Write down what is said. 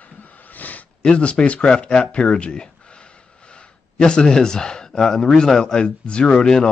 Is the spacecraft at perigee? Yes, it is. And the reason I zeroed in